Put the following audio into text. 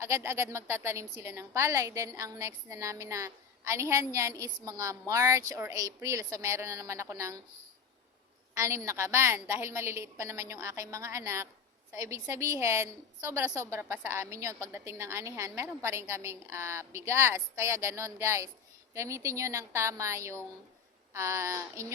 Agad-agad magtatanim sila ng palay. Then, ang next na namin na anihan niyan is mga March or April. So, meron na naman ako ng 6 na kaban. Dahil maliliit pa naman yung aking mga anak, so ibig sabihin, sobra-sobra pa sa amin yon. Pagdating ng anihan, meron pa rin kaming bigas. Kaya ganon guys, gamitin nyo ng tama yung inyong